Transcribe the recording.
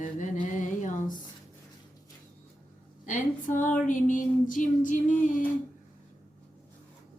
Sevene yaz. Entarimin cimcimi.